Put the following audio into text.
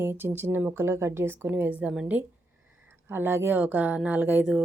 చిన్న చిన్న ముక్కలుగా కట్ చేసుకొని వేద్దామండి. అలాగే ఒక 4-5.